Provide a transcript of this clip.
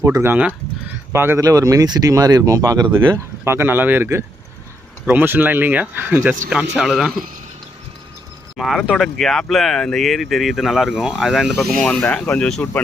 போட்டிருக்காங்க. பார்க்கறதுல ஒரு மினி சிட்டி மாதிரி இருக்கும் பார்க்குறதுக்கு. பார்க்க நல்லாவே இருக்குது. ப்ரொமோஷன்லாம் இல்லைங்க, ஜஸ்ட் காமிச்சேன், அவ்வளோதான். மரத்தோட கேப்பில் இந்த ஏரி தெரியுது, நல்லாயிருக்கும். அதுதான் இந்த பக்கமும் வந்தேன், கொஞ்சம் ஷூட் பண்ண.